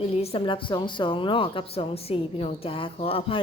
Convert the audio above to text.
อีหลีสำหรับ22เนาะกับ24พี่น้องจ๋าขออภัย